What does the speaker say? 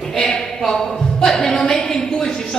È poco. Poi nel momento in cui ci sono